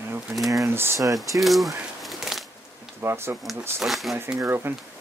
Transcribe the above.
Open here on the side too. Get the box open without slicing my finger open.